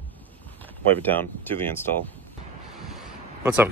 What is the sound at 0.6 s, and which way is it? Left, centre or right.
Speech, centre.